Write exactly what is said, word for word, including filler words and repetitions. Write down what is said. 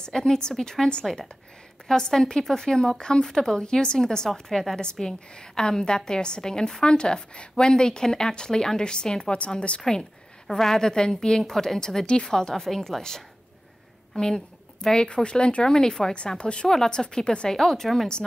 It needs to be translated, because then people feel more comfortable using the software that is being um, that they are sitting in front of when they can actually understand what's on the screen, rather than being put into the default of English. I mean, very crucial in Germany, for example. Sure, lots of people say, oh, German's not.